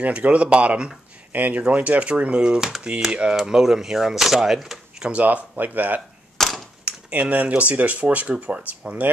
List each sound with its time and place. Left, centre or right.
0.0 s speech: right
1.3 s speech: right; by 5.1 s centre
5.1 s speech: right
6.3 s a sound: centre
6.8 s speech: right